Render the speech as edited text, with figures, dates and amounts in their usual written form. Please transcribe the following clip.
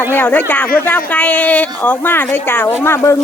แล้วเด้อจ้า เพิ่นไปเอาไก่ออกมาเด้อจ้า ออกมาเบิ่ง